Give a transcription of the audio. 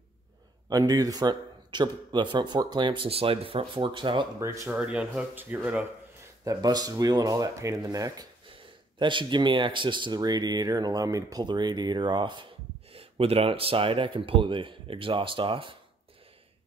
Undo the front fork clamps and slide the front forks out. The brakes are already unhooked to get rid of that busted wheel and all that pain in the neck. That should give me access to the radiator and allow me to pull the radiator off. With it on its side, I can pull the exhaust off.